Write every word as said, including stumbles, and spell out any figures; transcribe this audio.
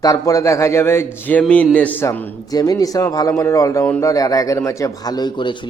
তারপরে দেখা যাবে জেমি নেসাম। জেমি নিসাম ভালো মানের অলরাউন্ডার, এর আগের ম্যাচে ভালোই করেছিল।